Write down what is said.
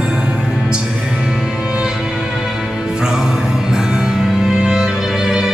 From now.